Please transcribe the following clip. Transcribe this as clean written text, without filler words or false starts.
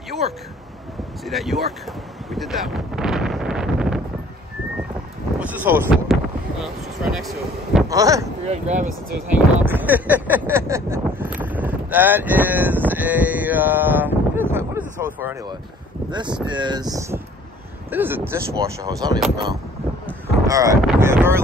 York. See that York? We did that one. What's this hose for? Oh, it's just right next to it. What? We gotta grab it since it was hanging off. That is a, what is this hose for anyway? This is a dishwasher hose. I don't even know. All right, we have very